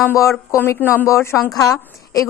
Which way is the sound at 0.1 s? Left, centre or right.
Left.